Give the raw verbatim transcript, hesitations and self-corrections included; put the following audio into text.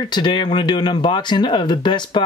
Today I'm going to do an unboxing of the Best Buy.